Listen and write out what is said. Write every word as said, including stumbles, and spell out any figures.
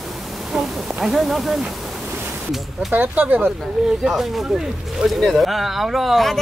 আসেন আসেন। হ্যাঁ, আমরা।